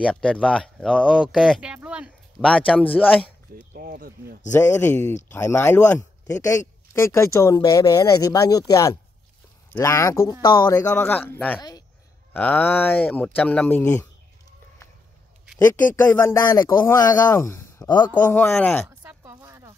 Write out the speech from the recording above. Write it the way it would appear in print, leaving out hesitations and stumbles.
Đẹp tuyệt vời. Rồi ok. Đẹp luôn. 350. Rễ thì thoải mái luôn. Thế cái cây trồn bé bé này thì bao nhiêu tiền? Lá cũng to đấy các bác ạ. Này. Đấy, 150.000. Thế cái cây Vanda này có hoa không? Có hoa này. Sắp có hoa rồi.